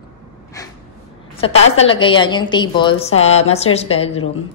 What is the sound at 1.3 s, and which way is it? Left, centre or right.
A woman's voice, centre.